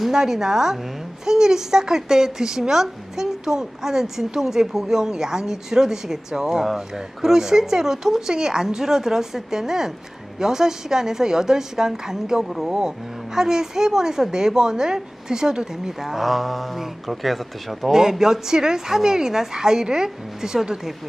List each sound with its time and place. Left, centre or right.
0.1 s a woman's voice: centre
16.0 s speech: centre
17.9 s a woman's voice: centre